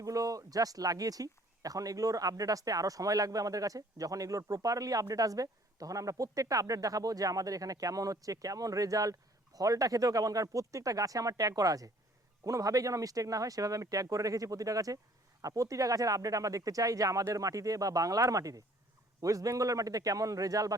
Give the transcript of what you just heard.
এগুলো জাস্ট লাগিয়েছি, এখন এগুলোর আপডেট আসতে আরও সময় লাগবে আমাদের কাছে। যখন এগুলোর প্রপারলি আপডেট আসবে তখন আমরা প্রত্যেকটা আপডেট দেখাবো যে আমাদের এখানে কেমন হচ্ছে, কেমন রেজাল্ট, ফলটা খেতেও কেমন, কারণ প্রত্যেকটা গাছে আমার ট্যাগ করা আছে, কোনোভাবেই যেন মিস্টেক না হয় সেভাবে আমি ট্যাগ করে রেখেছি প্রতিটা গাছে। আর প্রতিটা গাছের আপডেট আমরা দেখতে চাই যে আমাদের মাটিতে বা বাংলার মাটিতে, ওয়েস্ট বেঙ্গলের মাটিতে কেমন রেজাল্ট বা।